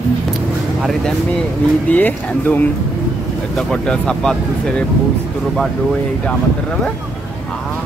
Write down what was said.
හරි, දැන් මේ වීදියේ ඇඳුම්, එතකොට සපත්තු, සෙරෙප්පු, ඉස්තුරු බඩු, ඊට අමතරව.